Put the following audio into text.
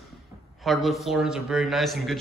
Hardwood floors are very nice and good